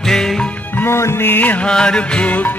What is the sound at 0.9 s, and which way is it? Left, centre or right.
Music, left.